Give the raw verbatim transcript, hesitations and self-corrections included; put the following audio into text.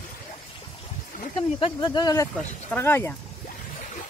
Βρήκαμε και κάτι που δεν τρώει ο Λεύκος. Στραγάλια.